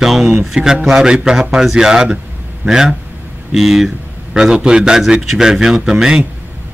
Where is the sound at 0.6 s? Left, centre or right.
Centre.